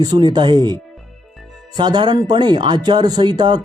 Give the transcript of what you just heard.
दिसून येत आहे. साधारणपणे आचारसंहिता.